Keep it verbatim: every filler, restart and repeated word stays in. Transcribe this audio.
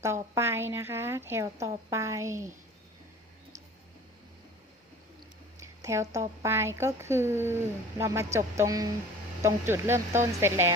ต่อไปนะคะ แถวต่อไป แถวต่อไปก็คือเรามาจบตรงตรงจุดเริ่มต้นเสร็จแล้ว